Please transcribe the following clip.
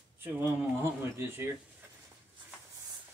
So I'm gonna hunt with this here.